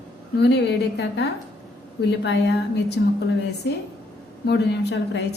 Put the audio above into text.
నూనె వేడెక్కాక ఉల్లిపాయ, మిర్చి ముక్కలు వేసి 3 నిమిషాలు ఫ్రై.